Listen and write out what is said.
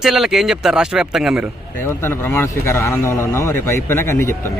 చెల్లెలకి ఏం చెప్తారు రాష్ట్ర వ్యాప్తంగా మీరు? రేవంత్ అన్న ప్రమాణ స్వీకారం ఆనందంలో ఉన్నాము. రేపు అయిపోయినాక అన్ని చెప్తాం.